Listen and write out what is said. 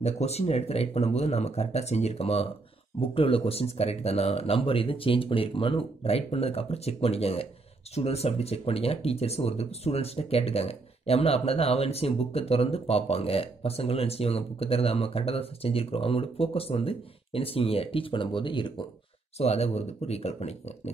இந்த கொஸ்டின் எடுத்து ரைட் பண்ணும்போது நம்ம கரெக்டாக செஞ்சுருக்கோமா, புக்கில் உள்ள கொஸ்டின்ஸ் கரெக்ட் தானா, நம்பர் எதுவும் சேஞ்ச் பண்ணியிருக்குமான்னு ரைட் பண்ணதுக்கப்புறம் செக் பண்ணிக்கோங்க. ஸ்டூடெண்ட்ஸ் அப்படி செக் பண்ணிக்கோங்க. டீச்சர்ஸும் ஒருத்தருக்கு ஸ்டூடெண்ட்ஸ்கிட்ட கேட்டுக்காங்க. ஏன்னா அப்படின்னா தான் அவன் என்ன செய்யும், புக்கை திறந்து பார்ப்பாங்க. பசங்களும் என்ன செய்வாங்க, புக்கை திறந்து ஆமாம் கரெக்டாக தான் செஞ்சுருக்கிறோம், அவங்களோட ஃபோக்கஸ் வந்து என்ன செய்வீங்க, டீச் பண்ணும்போது இருக்கும். ஸோ அதை ஒரு ரீகால் பண்ணிக்கோங்க.